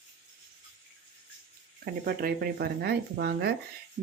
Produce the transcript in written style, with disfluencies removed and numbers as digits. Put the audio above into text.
கண்டிப்பாக ட்ரை பண்ணி பாருங்கள். இப்போ வாங்க.